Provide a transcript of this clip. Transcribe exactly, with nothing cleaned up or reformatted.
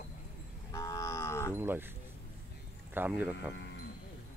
สูงร้อยสามอยู่แล้วครับ